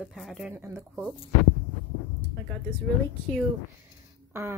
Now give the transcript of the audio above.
The pattern and the quote. I got this really cute.